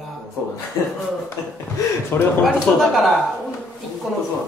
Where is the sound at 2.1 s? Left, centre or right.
Left.